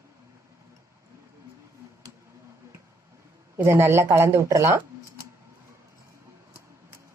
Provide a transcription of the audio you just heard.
இதை நல்லா கலந்து விட்டுறலாம்.